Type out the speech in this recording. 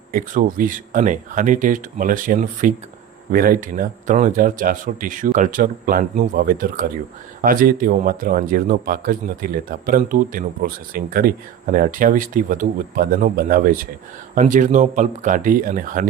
120 અને હની test Malaysian fig વેરાયટીના 3400 tissue culture પ્લાન્ટનું વાવેતર કર્યું. આજે તેઓ માત્ર અંજીરનો પાક જ નથી લેતા, પરંતુ તેનું પ્રોસેસિંગ કરી અને 28થી વધુ ઉત્પાદનો બનાવે છે. અંજીરનો પલ્પ કાઢી અને હની.